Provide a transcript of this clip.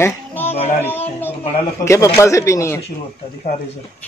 बड़ा लिखते हैं और बड़ा लफ्ज़ क्या पप्पा से पीनी है? शुरू होता है, दिखा दे सर।